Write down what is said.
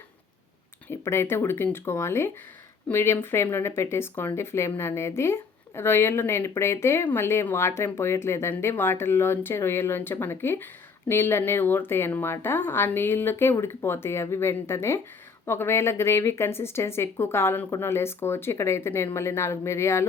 ఇప్పుడైతే ఉడికించుకోవాలి. మీడియం ఫ్లేమ్లోనే పెట్టేసుకోండి ఫ్లేమ్ అనేది. రొయ్యలు నేను ఇప్పుడైతే మళ్ళీ వాటర్ ఏం పోయట్లేదండి. వాటర్లోంచి రొయ్యల్లోంచి మనకి నీళ్ళు అనేవి ఊరుతాయి అన్నమాట. ఆ నీళ్ళకే ఉడికిపోతాయి అవి వెంటనే. ఒకవేళ గ్రేవీ కన్సిస్టెన్సీ ఎక్కువ కావాలనుకున్న వాళ్ళు వేసుకోవచ్చు. ఇక్కడైతే నేను మళ్ళీ 4 మిరియాలు.